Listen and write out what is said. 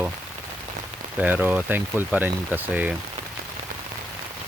Pero thankful pa rin kasi.